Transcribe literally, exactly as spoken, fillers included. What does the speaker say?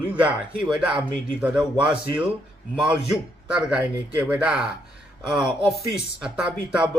လူကဟိဝဒအမီဒီတဝါဇီမာယုတရဂိုင်နေကေဝဒ ออฟฟิศအတာဘီတာဘ။